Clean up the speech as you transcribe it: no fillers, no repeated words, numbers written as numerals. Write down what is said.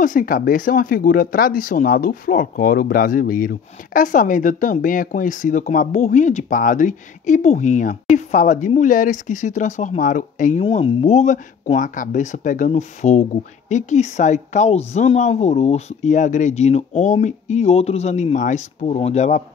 Sem Cabeça é uma figura tradicional do folclore brasileiro. Essa lenda também é conhecida como a Burrinha de Padre e Burrinha, e fala de mulheres que se transformaram em uma mula com a cabeça pegando fogo e que sai causando alvoroço e agredindo homem e outros animais por onde ela